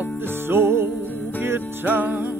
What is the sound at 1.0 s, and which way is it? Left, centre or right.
Music, left.